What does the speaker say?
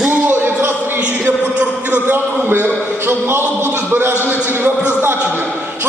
Було якраз рішення по кінотеатру «Мир», щоб мало бути збережене цільове призначення. Що